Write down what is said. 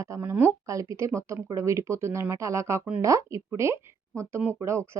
మనము కలిపితే మొత్తం కూడా విడిపోతుంది అనమాట. అలా కాకుండా ఇప్పుడే మొత్తము కూడా ఒకసారి.